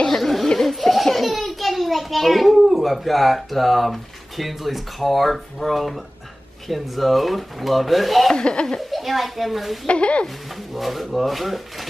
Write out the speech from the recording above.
Do this again. Ooh, I've got Kinsley's card from Kenzo. Love it. You like the emoji? Love it, love it.